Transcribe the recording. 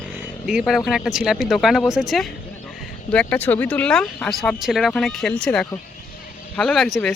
দিঘির পাড়ে ওখানে একটা জিলাপির দোকানও বসেছে, দু একটা ছবি তুললাম, আর সব ছেলেরা ওখানে খেলছে, দেখো ভালো লাগছে বেশ।